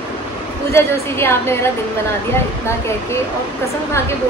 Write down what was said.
पूजा जोशी जी, आपने मेरा दिन बना दिया इतना कह के, और कसम खा के।